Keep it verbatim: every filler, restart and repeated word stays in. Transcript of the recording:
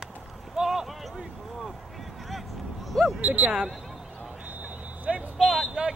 Woo! Good job. Same spot, Doug.